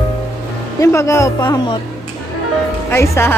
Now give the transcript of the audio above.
Yung baga, pahamot. Ay, sa.